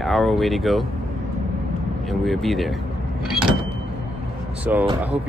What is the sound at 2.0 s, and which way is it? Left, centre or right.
Speech, centre.